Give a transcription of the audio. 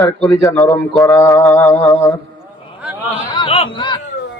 কলিজা নরম করার।